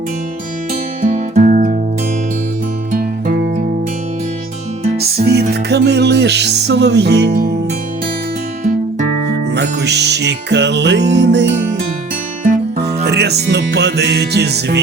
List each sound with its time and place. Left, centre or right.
1.0 s music: right
2.9 s music: right
4.9 s music: right
9.0 s music: left
9.6 s music: right
12.5 s music: right